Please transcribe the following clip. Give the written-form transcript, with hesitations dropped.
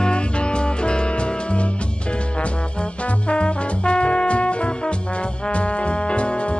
(no speech)